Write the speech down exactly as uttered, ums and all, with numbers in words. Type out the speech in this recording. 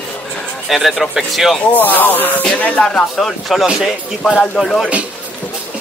En retrospección. No, tienes la razón, solo sé que para el dolor.